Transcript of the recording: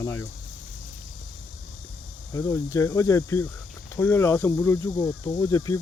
않아요. 그래도 이제 어제 토요일 나와서 물을 주고 또 어제 비.